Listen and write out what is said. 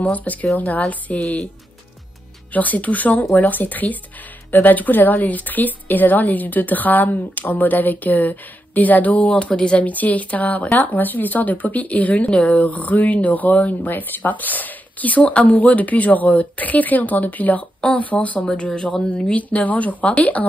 Parce que en général c'est genre c'est touchant ou alors c'est triste. Bah du coup j'adore les livres tristes et j'adore les livres de drame en mode avec des ados, entre des amitiés, etc. Bref. Là on va suivre l'histoire de Poppy et Rune, Rune, Roy, bref, je sais pas, qui sont amoureux depuis genre très très longtemps, depuis leur enfance, en mode genre 8-9 ans je crois. Et un